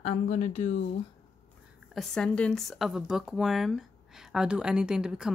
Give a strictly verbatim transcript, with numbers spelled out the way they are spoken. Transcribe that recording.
I'm gonna do Ascendance of a Bookworm. I'll do anything to become